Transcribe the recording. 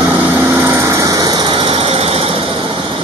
(no speech)